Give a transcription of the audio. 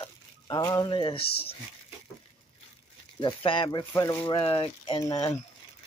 All this. The fabric for the rug and the